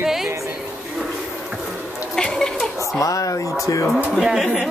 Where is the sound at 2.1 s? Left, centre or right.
Centre.